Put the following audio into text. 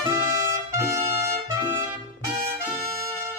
(no speech)